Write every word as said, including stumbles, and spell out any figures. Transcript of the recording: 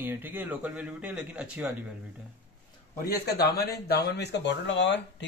है, ठीक है। लोकल वेलवेट है लेकिन अच्छी वाली वेलवेट है। और ये इसका दामन है, दामन में इसका बॉर्डर लगा हुआ है, ठीक।